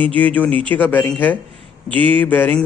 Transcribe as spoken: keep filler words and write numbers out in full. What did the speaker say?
ये जो नीचे का बैरिंग है, ये बैरिंग।